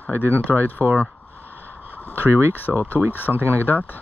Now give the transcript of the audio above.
I didn't ride for 3 weeks or 2 weeks, something like that.